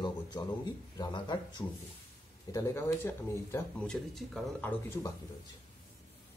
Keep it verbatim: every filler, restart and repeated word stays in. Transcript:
নগর জলঙ্গি, রানাঘাট, চুরনি, এটা লেখা হয়েছে। আমি এইটা মুছে দিচ্ছি কারণ আরও কিছু বাকি রয়েছে।